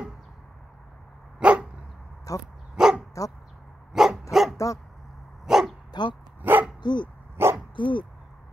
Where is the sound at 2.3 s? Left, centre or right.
Left.